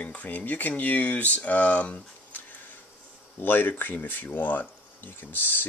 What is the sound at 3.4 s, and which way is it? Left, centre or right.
Speech, left.